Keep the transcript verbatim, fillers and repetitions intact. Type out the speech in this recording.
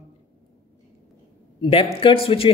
Depth cuts which we